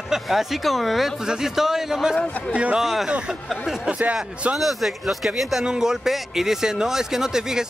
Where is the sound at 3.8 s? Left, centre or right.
Right.